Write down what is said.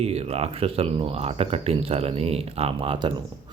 రాక్షసులను ఆట కట్టించాలని ఆ మాతను.